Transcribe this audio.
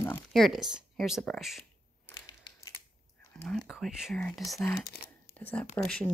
No, here it is. Here's the brush. I'm not quite sure. Does that brush in